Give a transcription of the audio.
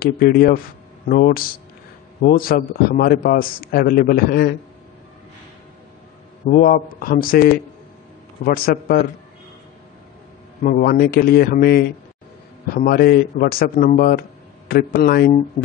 की PDF, notes, वो सब हमारे पास अवेलेबल हैं। वो आप हमसे व्हाट्सएप पर मंगवाने के लिए हमें हमारे व्हाट्सएप नंबर 999।